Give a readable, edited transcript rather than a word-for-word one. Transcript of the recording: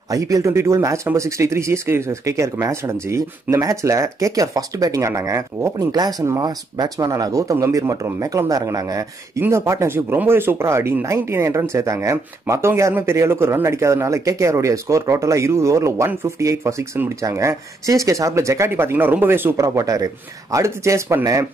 IPL 22 match number 63 CSK கேகேஆருக்கு match நடந்துச்சு. இந்த மேட்ச்ல KKR first batting ஆனாங்க. Opening class and mass பேட்ஸ்மேனான Gautham Gambhir மற்றும் மெக்கலம் தான் இறங்கினாங்க. இந்த பார்ட்னர்ஷிப் ரொம்பவே சூப்பராக ஆடி 99 ரன் சேர்த்தாங்க. மற்றவங்க யாருமே பெரிய அளவுக்கு ரன் அடிக்காதனால கேகேஆர் உடைய ஸ்கோர் டோட்டலாக 20 ஓவரில் 158 for 6 முடிச்சாங்க. சிஎஸ்கே சார்பில் ஜக்காட்டி பார்த்தீங்கன்னா ரொம்பவே சூப்பராக போட்டாரு. அடுத்து சேஸ் பண்ண